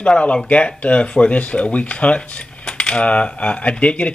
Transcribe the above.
About all I've got for this week's hunts. I did get a